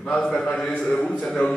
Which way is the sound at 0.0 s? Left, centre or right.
Centre.